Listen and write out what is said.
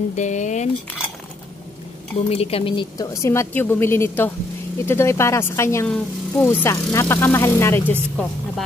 And then, bumili kami nito. Si Matthew bumili nito. Ito daw ay para sa kanyang pusa. Napakamahal na rin, Diyos ko.